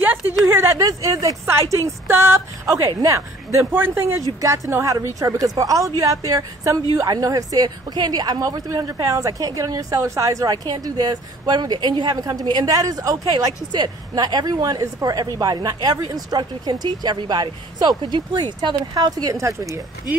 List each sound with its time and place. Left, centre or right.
0.0 s a sound: right
0.5 s speech: right
0.7 s a woman's voice: right
1.4 s a woman's voice: right
3.7 s a woman's voice: right
4.4 s speech: right
5.0 s a woman's voice: right
12.6 s a woman's voice: right
13.3 s a woman's voice: right
19.3 s speech: right